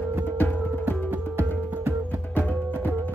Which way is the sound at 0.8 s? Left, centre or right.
Right.